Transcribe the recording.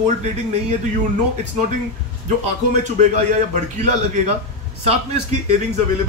Gold plating नहीं है तो you know it's not in जो आंखों में चुभेगा या भड़कीला लगेगा। साथ में इसकी इयरिंग्स अवेलेबल।